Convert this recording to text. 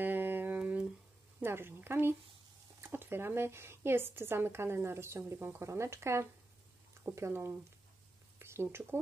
Narożnikami. Otwieramy. Jest zamykany na rozciągliwą koroneczkę kupioną w Chińczyku.